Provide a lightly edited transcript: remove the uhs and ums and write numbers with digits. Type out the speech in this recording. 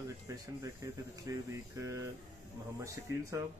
एक पेशेंट देखे थे पिछले वीक, मोहम्मद शकील साहब।